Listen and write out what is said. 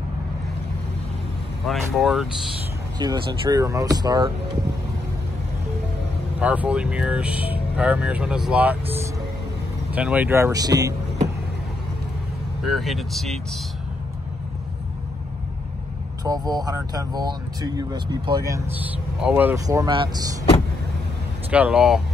Running boards, keyless entry, remote start, power folding mirrors, power mirrors, windows locks, 10-way driver seat, rear heated seats, 12 volt, 110 volt, and 2 USB plugins, all weather floor mats. It's got it all.